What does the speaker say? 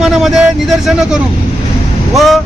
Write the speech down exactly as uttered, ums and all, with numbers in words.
प्रमाणामध्ये निदर्शनं करू व.